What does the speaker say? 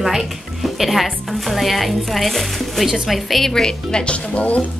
Like, it has ampalaya inside, which is my favorite vegetable.